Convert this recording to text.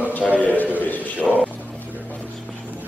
자리에 서 계십시오.